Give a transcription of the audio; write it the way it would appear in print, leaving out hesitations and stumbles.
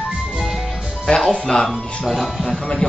Aufladen, die Schleuder. Dann kann man die